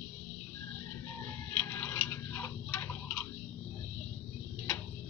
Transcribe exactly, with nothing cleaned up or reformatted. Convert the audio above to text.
(no speech)